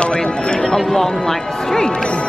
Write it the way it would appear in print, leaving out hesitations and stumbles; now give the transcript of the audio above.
Going along like streets.